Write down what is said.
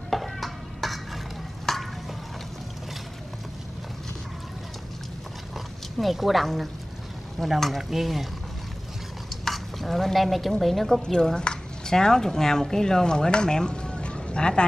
Cái này cua đồng nè. Cua đồng gạt ghi nè. Rồi bên đây mẹ chuẩn bị nước cốt dừa hả? 60.000 1 kg mà bữa đó mẹ bả tay.